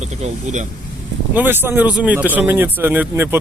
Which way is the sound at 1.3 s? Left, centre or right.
Centre.